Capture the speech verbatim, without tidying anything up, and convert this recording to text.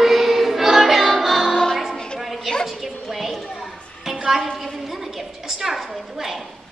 Lord above. Wise men brought a gift to give away, and God had given them a gift, a star to lead the way.